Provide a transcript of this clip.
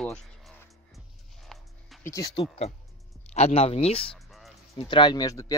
Лошадь. Пятиступка. Одна вниз, нейтраль между